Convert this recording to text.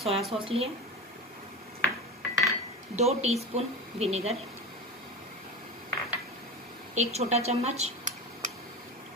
Soya sauce लिया, 2 teaspoon vinegar, 1 छोटा चम्मच।